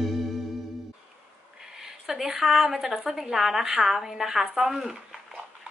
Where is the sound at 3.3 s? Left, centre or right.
Centre.